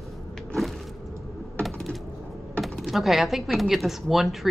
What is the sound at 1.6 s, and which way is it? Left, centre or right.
Typing, centre.